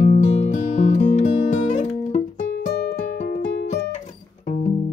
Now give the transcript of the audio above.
(no speech)